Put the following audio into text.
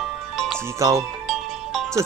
极高。这。